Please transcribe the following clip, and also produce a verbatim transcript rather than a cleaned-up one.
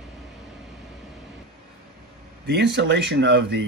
The installation of the